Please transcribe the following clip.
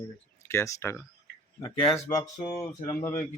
Cash টাকা? না, cash বাক্স সেরকমভাবে।